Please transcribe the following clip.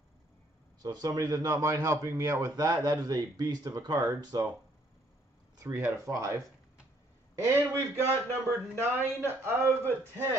So if somebody does not mind helping me out with that, that is a beast of a card. So 3 out of 5. And we've got number 9 of 10.